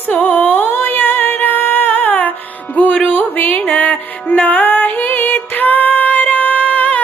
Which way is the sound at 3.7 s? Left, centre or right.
Left.